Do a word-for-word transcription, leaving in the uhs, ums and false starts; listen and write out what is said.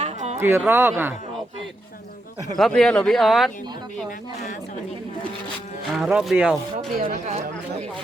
กี่รอบอ่ะ รอบเดียวเหรอพี่ออส อ่ารอบเดียว รอบเดียวนะคะ